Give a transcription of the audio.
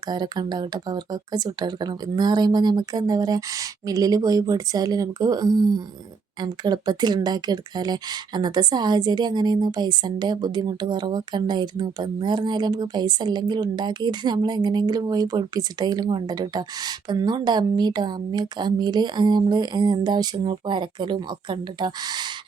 ആൾക്കാരൊക്കെ ഉണ്ടാവും കേട്ടോ. അപ്പോൾ അവർക്കൊക്കെ ചുട്ടെടുക്കണം എന്ന് പറയുമ്പോൾ നമുക്ക് എന്താ പറയുക, മില്ലിൽ പോയി പൊടിച്ചാൽ നമുക്ക് എളുപ്പത്തിൽ ഉണ്ടാക്കിയെടുക്കാം അല്ലേ. അന്നത്തെ സാഹചര്യം അങ്ങനെയായിരുന്നു, പൈസന്റെ ബുദ്ധിമുട്ട് കുറവൊക്കെ ഉണ്ടായിരുന്നു. അപ്പം ഇന്ന് പറഞ്ഞാൽ നമുക്ക് പൈസ ഇല്ലെങ്കിലും ഉണ്ടാക്കിയിട്ട് നമ്മൾ എങ്ങനെയെങ്കിലും പോയി പൊടിപ്പിച്ചിട്ടെങ്കിലും കൊണ്ടുവരും കേട്ടോ. അപ്പം ഇന്നുണ്ട് അമ്മി കേട്ടോ. അമ്മിയൊക്കെ അമ്മിയിൽ നമ്മൾ എന്താവശ്യങ്ങൾക്കും അരക്കലും ഒക്കെ ഉണ്ട് കേട്ടോ.